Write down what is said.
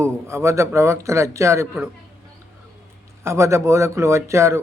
అబద్ధ ప్రవక్తలు వచ్చారు. ఇప్పుడు అబద్ధ బోధకులు వచ్చారు.